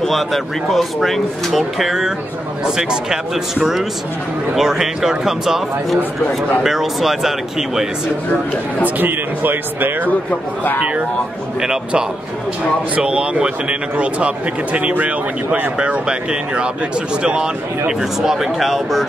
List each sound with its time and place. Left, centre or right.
0.0 s speech: centre
4.6 s speech: centre
8.8 s speech: right
11.6 s a man's voice: centre